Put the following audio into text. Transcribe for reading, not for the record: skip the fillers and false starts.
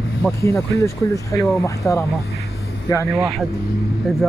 ماكينة كلش كلش حلوة ومحترمة، يعني واحد إذا.